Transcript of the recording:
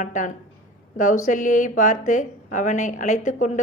மாட்டான். கௌசல்யைப் பார்த்து அவனை அழைத்துக் கொண்டு.